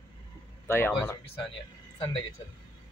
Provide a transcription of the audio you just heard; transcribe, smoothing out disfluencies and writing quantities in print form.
Dayı amına. Ablacım bir saniye. Sen de geçelim.